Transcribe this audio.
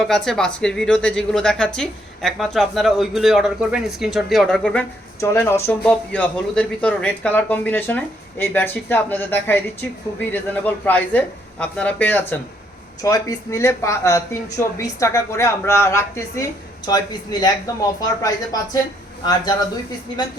আছে। আজকের ভিডিওতে যেগুলো দেখাচ্ছি একমাত্র আপনারা ওইগুলোই অর্ডার করবেন, স্ক্রিনশট দিয়ে অর্ডার করবেন। চলেন, অসম্ভব হলুদের ভিতর রেড কালার কম্বিনেশনে এই বেডশিটটা আপনাদের দেখাই দিচ্ছি। খুবই রিজনেবল প্রাইসে আপনারা পেয়ে যাচ্ছেন। 6 পিস নিলে 320 টাকা করে আমরা রাখতেছি। 6 পিস নিলে একদম অফার প্রাইসে পাচ্ছেন। আর যারা 2 পিস নেবেন।